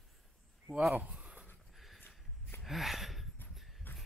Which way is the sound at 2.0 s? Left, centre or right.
Left.